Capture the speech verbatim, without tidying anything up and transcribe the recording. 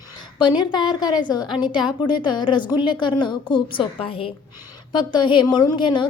पनीर तयार करायचं आणि त्यापुढे तर रसगुल्ले करणं खूप सोपं आहे. फक्त हे मळून घेणं.